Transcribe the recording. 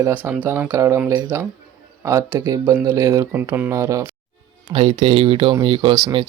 లేదా సంతానం కలగడం లేదా? ఆర్థిక ఇబ్బందులు ఎదుర్కొంటున్నారా? అయితే ఈ వీడియో మీకోసమే.